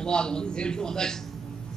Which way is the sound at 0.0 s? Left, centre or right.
Left.